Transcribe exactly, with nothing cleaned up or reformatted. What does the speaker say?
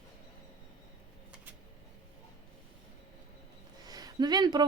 Ну, він.